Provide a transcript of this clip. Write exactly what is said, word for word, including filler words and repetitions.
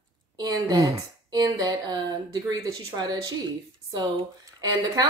in that mm. in that um, degree that you try to achieve. So, and the